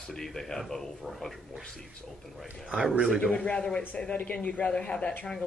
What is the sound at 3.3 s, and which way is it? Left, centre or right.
A man's voice, left.